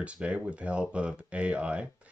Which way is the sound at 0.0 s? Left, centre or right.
Centre.